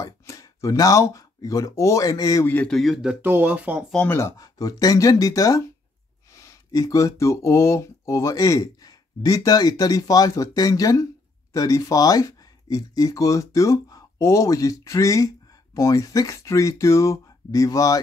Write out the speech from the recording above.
So now we got O and A, we have to use the TOA formula. So tangent theta equals to O over A. Theta is 35, so tangent 35 is equal to O, which is 3.632 divided